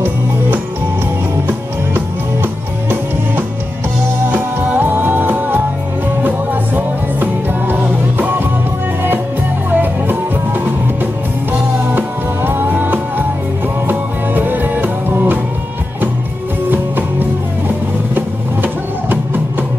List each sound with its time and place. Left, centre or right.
2.0 s music: right
9.7 s music: right
12.4 s music: right
16.7 s music: right